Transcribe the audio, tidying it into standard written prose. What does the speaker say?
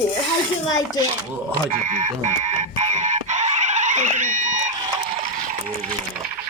Huggy Wuggy. O Hacı değil, ha. Evet.